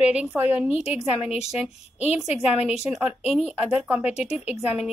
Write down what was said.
Preparing for your NEET examination, AIIMS examination or any other competitive examination.